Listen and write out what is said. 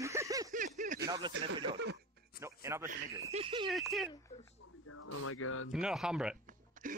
Y no hablas en español. No, y no hablas en inglés. Oh my god. No, hombre.